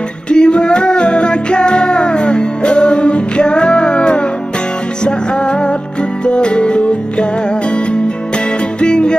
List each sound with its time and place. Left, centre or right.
0.3 s music: left
8.8 s music: left